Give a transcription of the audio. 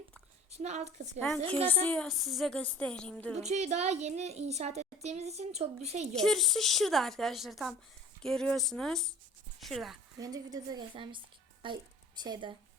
Şimdi alt katı Ben göstereyim. Zaten kürsüyü size göstereyim, durun. bu köyü daha yeni inşaat ettiğimiz için çok bir şey yok. Kürsü şurada arkadaşlar, tam görüyorsunuz. Şurada. Bir önceki videoda göstermiştik. Ay şeyde.